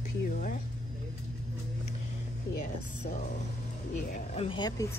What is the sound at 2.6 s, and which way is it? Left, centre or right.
Speech, left.